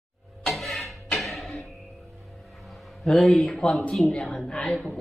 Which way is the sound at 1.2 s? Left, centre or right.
Centre.